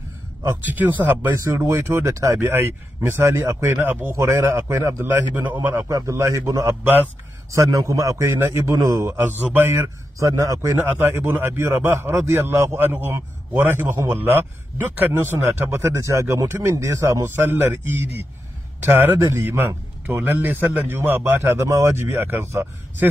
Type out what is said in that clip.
A cikin sahabbai sun ruwaito da tabi'ai, misali akwai na Abu Huraira, akwai na Abdullahi bin Umar, akwai Abdullahi bin Abbas, sannan kuma akwai na Ibnu Az-Zubair, sannan akwai na Ata ibn Abi Rabah radiyallahu anhum wa rahimahumullah. Dukkanin suna tabbatar da cewa ga mutumin da ya samu sallar Idi tare da liman, to lalle sallar Juma'a ba ta zama wajibi a kansa. Sai.